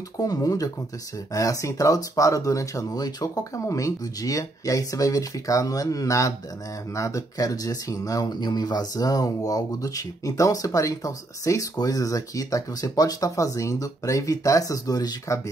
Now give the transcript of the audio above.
Comum de acontecer. A central dispara durante a noite ou qualquer momento do dia, e aí você vai verificar, não é nada, né? Nada, quero dizer assim, não é nenhuma invasão ou algo do tipo. Então, eu separei então 6 coisas aqui, tá? Que você pode estar fazendo para evitar essas dores de cabeça.